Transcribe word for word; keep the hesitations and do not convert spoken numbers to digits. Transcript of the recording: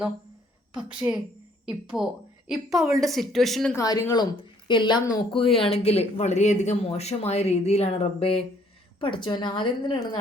പക്ഷേ ഇപ്പോൾ ഇപ്പം അവളുടെ സിറ്റുവേഷനും കാര്യങ്ങളും എല്ലാം നോക്കുകയാണെങ്കിൽ വളരെയധികം മോശമായ രീതിയിലാണ്. റബ്ബേ, പഠിച്ചോൻ, ആദ്യം തന്നെയാണ്.